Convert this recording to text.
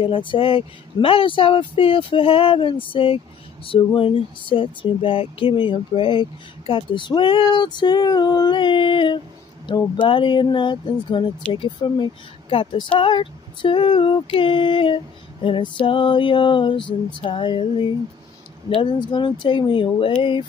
I take. Matters how I feel, for heaven's sake. So when it sets me back, give me a break. Got this will to live. Nobody and nothing's gonna take it from me. Got this heart to give, and it's all yours entirely. Nothing's gonna take me away.